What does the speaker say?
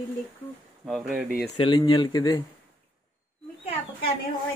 ᱵᱟᱯᱨᱮ, ᱟᱹᱰᱤ ᱮᱥᱮᱞᱤᱧ ᱧᱮᱞ ᱠᱮᱫᱮ᱾ ᱢᱮᱠᱟᱯ ᱟᱠᱟᱱ ᱦᱚᱸᱜᱼᱚᱭ᱾